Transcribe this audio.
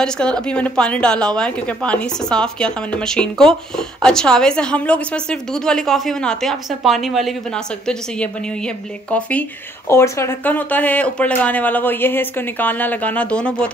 जिसके अंदर अभी मैंने पानी डाला हुआ है क्योंकि पानी से साफ़ किया था मैंने मशीन को। अच्छा, वैसे हम लोग इसमें सिर्फ दूध वाली कॉफ़ी बनाते हैं, आप इसमें पानी वाली भी बना सकते हो, जैसे ये बनी हुई है ब्लैक कॉफ़ी। और इसका ढक्कन होता है ऊपर लगाने वाला, वो ये है। इसको निकालना लगाना दोनों बहुत।